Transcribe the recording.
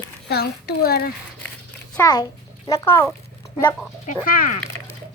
สองตัวนะ ใช่ แล้วก็ ไปฆ่า